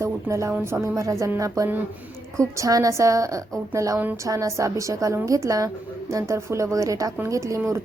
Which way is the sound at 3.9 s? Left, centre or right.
Right.